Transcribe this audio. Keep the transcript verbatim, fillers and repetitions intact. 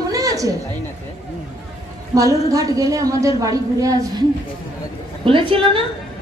মনে আছে? বালুরঘাট গেলে আমাদের বাড়ি ঘুরে আসবেন বলেছিল না?